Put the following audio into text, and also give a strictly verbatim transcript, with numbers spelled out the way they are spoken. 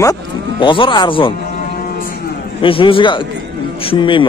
Bozor arzon. Men shunisiga tushunmayman.